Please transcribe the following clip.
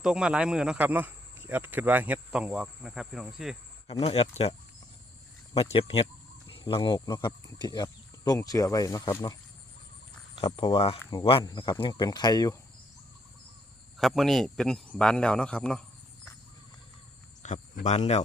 ตกมาหลายมือเนาะครับเนาะแอดคิดว่าเห็ดต้องออกนะครับ พี่น้องซี่ครับเนาะแอดจะ มาเจ็บเห็ด ละโงกเนาะครับที่แอดลงเสือไว้เนาะครับเนาะ ครับเพราะว่าหมู่บ้านนะครับยังเป็นไข่อยู่ ครับเมื่อนี้เป็นบานแล้วเนาะครับเนาะ ครับบานแล้ว